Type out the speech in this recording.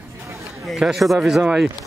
O que achou da visão aí?